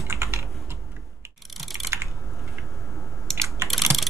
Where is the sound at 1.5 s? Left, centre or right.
Centre.